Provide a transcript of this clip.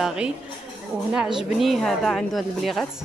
وهنا عجبني هذا، عنده هاد البليغات.